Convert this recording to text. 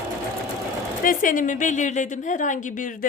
Desenimi belirledim. Herhangi bir